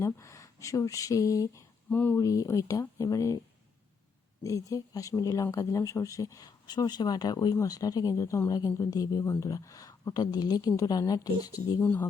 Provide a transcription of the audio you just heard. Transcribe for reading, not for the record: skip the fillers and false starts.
সর্ষে, মৌরি ওইটা। এবারে এই যে কাশ্মীরি লঙ্কা দিলাম, সর্ষে সর্ষে বাটা, ওই মশলাটা কিন্তু তোমরা কিন্তু দেবে বন্ধুরা। ওটা দিলে কিন্তু রান্নার টেস্ট দ্বিগুণ হবে।